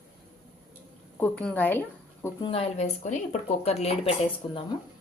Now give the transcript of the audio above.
Cooking oil వేసుకొని ఇప్పుడు cooker lead పెట్టేసుకుందాము.